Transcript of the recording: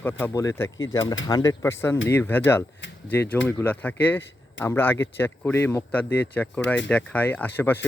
কথা বলে থাকি যে আমরা 100% নির্ভেজাল যে জমিগুলো থাকে আমরা আগে চেক করি, মুক্তা দিয়ে চেক করাই, দেখাই, আশেপাশে।